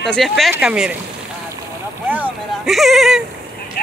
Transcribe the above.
Así es pesca, miren. Ah, como no puedo, mira.